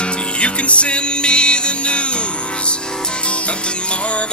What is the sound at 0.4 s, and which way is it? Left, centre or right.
Music, left.